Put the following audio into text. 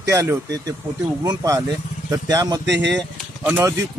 आले होते, ते पोते उघडून पाहिले तर त्यामध्ये हे अनधिकृत.